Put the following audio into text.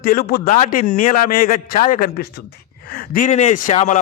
తెలుపు దాటి నీలమేఘ ఛాయ కనిపిస్తుంది. దీనినే శ్యామల.